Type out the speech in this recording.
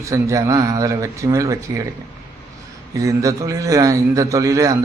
செஞ்சாலும் அதில் வெற்றி மேல் வெற்றி கிடைக்கும். இது இந்த தொழில் அந்த.